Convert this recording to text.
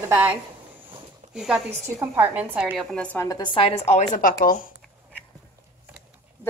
The bag, you've got these two compartments. I already opened this one, but this side is always a buckle.